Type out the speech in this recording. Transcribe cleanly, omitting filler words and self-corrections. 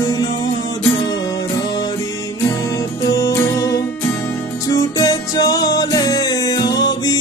ধরারি মতো ছুটে চলে।